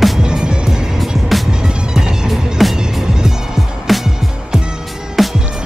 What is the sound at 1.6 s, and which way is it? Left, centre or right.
Music, centre.